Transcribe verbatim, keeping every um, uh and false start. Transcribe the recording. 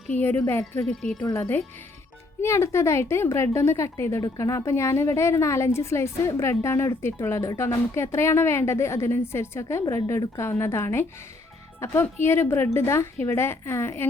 ഈ ഒരു ബാറ്റർ കിട്ടിയിട്ടുള്ളത്. ഇനി അടുത്തതായിട്ട് ബ്രെഡ് ഒന്ന് കട്ട് ചെയ്തെടുക്കണം. അപ്പോൾ ഞാനിവിടെ ഒരു നാലഞ്ച് സ്ലൈസ് ബ്രെഡാണ് എടുത്തിട്ടുള്ളത് കേട്ടോ. നമുക്ക് എത്രയാണോ വേണ്ടത് അതിനനുസരിച്ചൊക്കെ ബ്രെഡ് എടുക്കാവുന്നതാണ്. അപ്പം ഈ ഒരു ബ്രെഡ് ഇതാ ഇവിടെ.